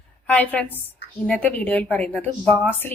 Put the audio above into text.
Hi friends, ഇന്നത്തെ വീഡിയോയിൽ പറയുന്നത് വാസ്ലിൻ.